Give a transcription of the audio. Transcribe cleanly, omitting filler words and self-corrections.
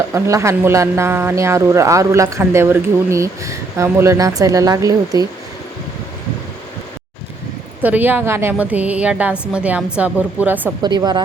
लहान मुलांना आणि आरूला खांद्यावर घेऊनही मुलं नाचायला लागले होते. तर या गाण्यामध्ये, या डान्समध्ये आमचा भरपूर असा परिवार.